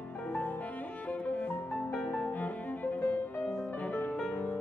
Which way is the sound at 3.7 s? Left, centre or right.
Left.